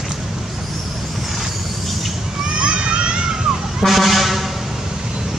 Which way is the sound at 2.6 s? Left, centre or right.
Right.